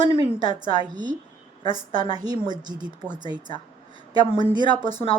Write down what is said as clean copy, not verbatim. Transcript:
2 मिनिटाचाही रस्ता नाही मस्जिदीत पोहोचायचा. त्या मंदिरापासून.